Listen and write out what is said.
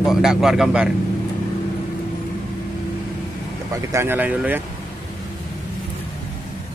Kok tidak keluar gambar? Coba kita nyalain dulu ya.